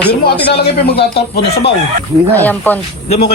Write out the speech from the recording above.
Doon mo ate lalagay pa yung magtatapon ng sabaw. Ayan po. Hindi mo.